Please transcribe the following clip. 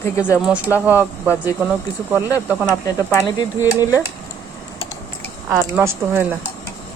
থেকে যায়, মশলা হোক বা যে কোনো কিছু করলে তখন আপনি এটা পানি দিয়ে ধুয়ে নিলে আর নষ্ট হয় না।